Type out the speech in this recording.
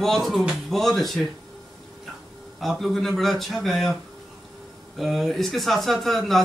बहुत खूब, बहुत अच्छे, आप लोगों ने बड़ा अच्छा गाया। इसके साथ साथ।